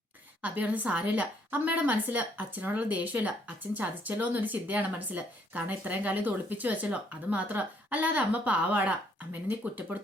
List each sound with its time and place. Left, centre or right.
0.4 s speech: centre